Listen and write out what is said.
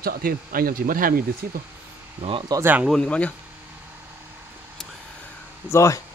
Trợ thêm, anh em chỉ mất 20.000 tiền ship thôi. Đó, rõ ràng luôn các bác nhé. Rồi.